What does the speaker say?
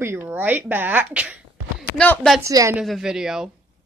Be right back. Nope, that's the end of the video.